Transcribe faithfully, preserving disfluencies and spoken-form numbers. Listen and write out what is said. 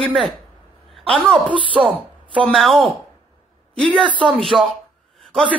Me. I no put some for my own. Iye some sure. Because.